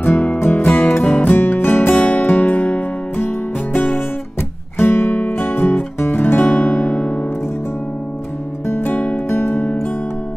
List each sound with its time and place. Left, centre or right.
0.0 s music: left
2.0 s music: left
7.0 s music: left
8.6 s music: left
8.9 s music: left